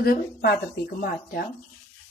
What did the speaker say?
ഇത് പാത്രത്തേക്ക് മാറ്റാം.